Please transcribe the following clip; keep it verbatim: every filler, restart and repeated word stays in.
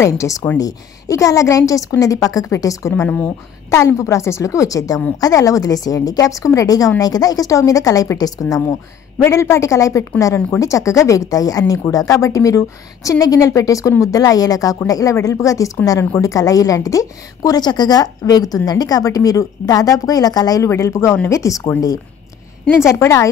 Grind చేసుకోండి. ఇక అలా గ్రైండ్ చేసుకున్నది పక్కకు పెట్టేసుకుని మనము తాలింపు ప్రాసెస్లోకి వచ్చేద్దాము. అది అలా వదిలేసేయండి. క్యాప్సికమ్ రెడీగా ఉన్నాయి కదా, ఇక స్టవ్ మీద కళాయి పెట్టేసుకుందాము. వెడల్పాటి కళాయి పెట్టుకున్నారనుకోండి చక్కగా వేగుతాయి అన్నీ కూడా. కాబట్టి మీరు చిన్న గిన్నెలు పెట్టేసుకుని ముద్దలా అయ్యేలా కాకుండా ఇలా వెడల్పుగా తీసుకున్నారనుకోండి కళాయి లాంటిది కూర చక్కగా వేగుతుందండి. కాబట్టి మీరు దాదాపుగా ఇలా కళాయిలు వెడల్పుగా ఉన్నవే తీసుకోండి. నేను సరిపడా ఆయిల్